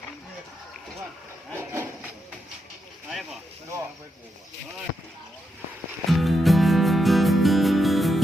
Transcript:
ไปบ่